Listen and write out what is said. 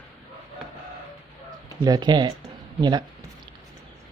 เหลือแค่นี่ละ